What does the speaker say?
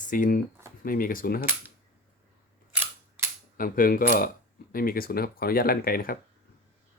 ซีนไม่มีกระสุนนะครับ รังเพลิงก็ไม่มีกระสุนนะครับ ขออนุญาตลั่นไกนะครับ